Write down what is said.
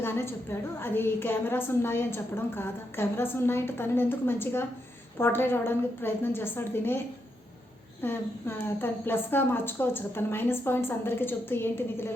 గానే చెప్పాడు. అది కెమెరాస్ ఉన్నాయి అని చెప్పడం కాదా? కెమెరాస్ ఉన్నాయంటే తనని ఎందుకు మంచిగా పోర్ట్రేట్ అవ్వడానికి ప్రయత్నం చేస్తాడు? తినే తను ప్లస్గా మార్చుకోవచ్చు కదా. తన మైనస్ పాయింట్స్ అందరికీ చెప్తూ ఏంటి నిఖిల్?